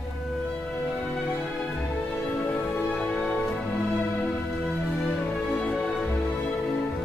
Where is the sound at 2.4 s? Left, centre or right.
Left.